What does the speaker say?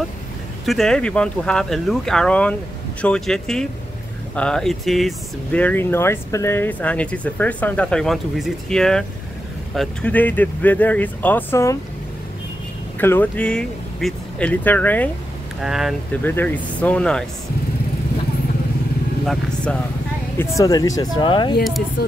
Today we want to have a look around Chow Jetty. It is very nice place and it is the first time that I want to visit here. Today the weather is awesome, cloudy with a little rain, and the weather is so nice. Laksa. It's so delicious, right? Yes, it's so